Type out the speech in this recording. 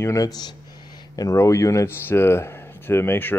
Units and row units to make sure.